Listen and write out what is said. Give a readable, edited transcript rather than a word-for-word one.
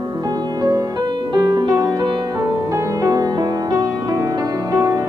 (no speech)